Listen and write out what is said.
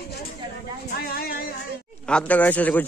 हाँ तो गाइस कुछ।